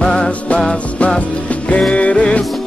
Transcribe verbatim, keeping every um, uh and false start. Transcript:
Más, más, más. Eres.